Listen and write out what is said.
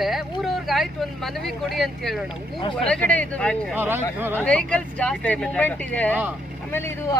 ಊರವ್ರಿಗೆ ಆಯ್ತು, ಒಂದ್ ಮನವಿ ಕೊಡಿ ಅಂತ ಹೇಳೋಣ. ಊರ್ ಒಳಗಡೆ ಇದು ವೆಹಿಕಲ್ಸ್ ಜಾಸ್ತಿ ಮೂವ್ಮೆಂಟ್ ಇದೆ. ಆಮೇಲೆ ಇದು.